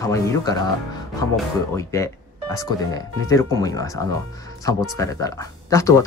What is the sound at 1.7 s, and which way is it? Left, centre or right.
Speech, centre.